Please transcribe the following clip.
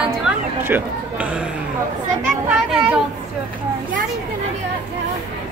Sure. Sit back, bye-bye. Daddy's gonna do it too.